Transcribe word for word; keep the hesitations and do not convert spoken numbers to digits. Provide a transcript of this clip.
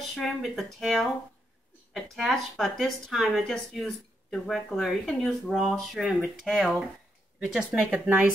Shrimp with the tail attached, but this time I just use the regular. You can use raw shrimp with tail. It just make it nice.